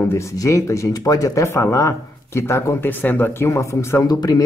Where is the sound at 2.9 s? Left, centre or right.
Left.